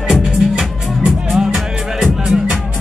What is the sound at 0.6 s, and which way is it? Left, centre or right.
Music, centre.